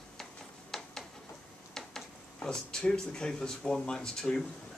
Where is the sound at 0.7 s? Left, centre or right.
Centre.